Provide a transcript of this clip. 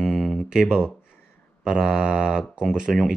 cable para kung gusto nyong.